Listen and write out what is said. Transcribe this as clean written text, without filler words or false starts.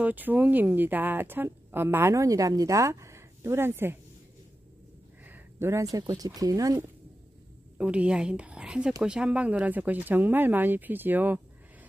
중입니다. 10,000원이랍니다. 노란색 꽃이 피는 우리 이 아이 노란색 꽃이, 한방 노란색 꽃이 정말 많이 피지요.